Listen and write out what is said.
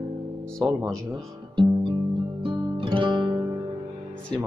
Sol majeur, Si.